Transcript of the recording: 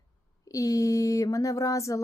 І мене вразило.